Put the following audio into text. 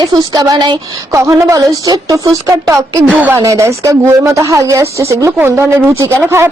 ফুচকা বানাই, কখনো বলো যে একটু ফুচকার টককে গু বানাই দেয়, গুয়ের মতো হাগিয়ে আসছে। সেগুলো কোন ধরনের রুচি কেন খারাপ?